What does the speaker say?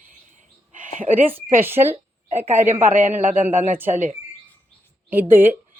ഒരു സ്പെഷ്യൽ കാര്യം പറയാനുള്ളത് എന്താണെന്ന് വെച്ചാൽ, ഇത്